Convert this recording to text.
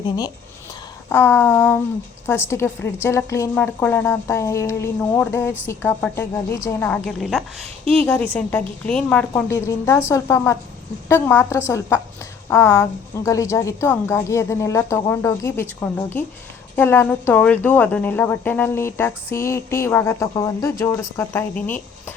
ಇದ್ದೀನಿ. ಫಸ್ಟಿಗೆ ಫ್ರಿಡ್ಜೆಲ್ಲ ಕ್ಲೀನ್ ಮಾಡ್ಕೊಳ್ಳೋಣ ಅಂತ ಹೇಳಿ ನೋಡಿದೆ, ಸಿಕ್ಕಾಪಟ್ಟೆ ಗಲೀಜೇನು ಆಗಿರಲಿಲ್ಲ. ಈಗ ರೀಸೆಂಟಾಗಿ ಕ್ಲೀನ್ ಮಾಡ್ಕೊಂಡಿದ್ರಿಂದ ಸ್ವಲ್ಪ ಮಟ್ಟಿಗೆ ಮಾತ್ರ ಸ್ವಲ್ಪ ಗಲೀಜಾಗಿತ್ತು. ಹಂಗಾಗಿ ಅದನ್ನೆಲ್ಲ ತೊಗೊಂಡೋಗಿ ಬಿಚ್ಕೊಂಡೋಗಿ ಎಲ್ಲನೂ ತೊಳೆದು ಅದನ್ನೆಲ್ಲ ಬಟ್ಟೆನಲ್ಲಿ ನೀಟಾಗಿ ಸೀಟಿ ಇವಾಗ ತೊಗೊಬಂದು ಜೋಡಿಸ್ಕೊತಾ ಇದ್ದೀನಿ.